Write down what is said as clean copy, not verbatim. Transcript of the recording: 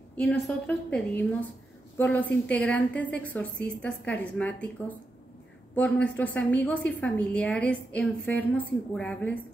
Y nosotros pedimos por los integrantes de Exorcistas Carismáticos, por nuestros amigos y familiares enfermos incurables.